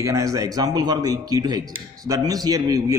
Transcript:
Taken as the example for the ketohexane. So that means here we